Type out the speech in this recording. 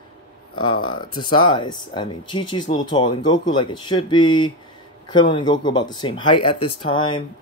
To size. I mean, Chi-Chi's a little taller than Goku, like it should be. Krillin and Goku about the same height at this time.